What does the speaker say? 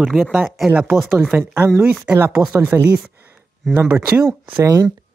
Urbieta, El Apóstol, I'm Luis El Apóstol Feliz, number 2, saying.